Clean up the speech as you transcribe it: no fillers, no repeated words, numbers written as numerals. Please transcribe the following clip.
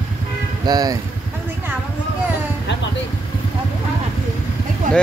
Đây. Bác dính nào, bác dính hai mặt đi. Đây.